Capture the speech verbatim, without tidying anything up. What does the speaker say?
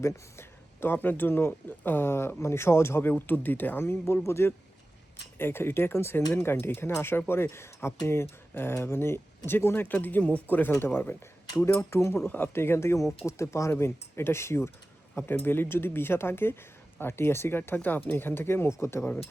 তো আপনার জন্য মানে সহজ হবে উত্তর দিতে। আমি বলবো যে এটা এখন সেনজেন কান্ট্রি, এখানে আসার পরে আপনি মানে যে কোনো একটা দিকে মুভ করে ফেলতে পারবেন। Today or tomorrow আপনি এখান থেকে মুভ করতে পারবেন, এটা শিওর। আপনার ভ্যালিড যদি ভিসা থাকে আর টিআরসি কার্ড থাকলে আপনি এখান থেকে মুভ করতে পারবেন।